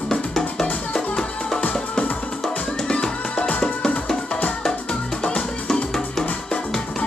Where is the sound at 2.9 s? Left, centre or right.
Left.